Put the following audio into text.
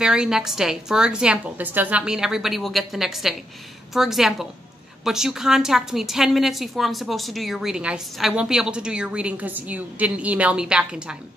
Very next day. For example, this does not mean everybody will get the next day. For example, but you contact me 10 minutes before I'm supposed to do your reading. I won't be able to do your reading because you didn't email me back in time.